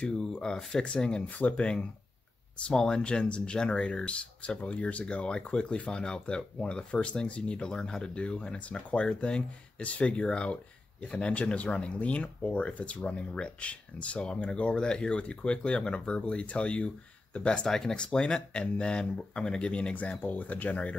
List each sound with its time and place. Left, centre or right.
0.0 s speech: centre
17.6 s speech: centre
20.2 s speech: left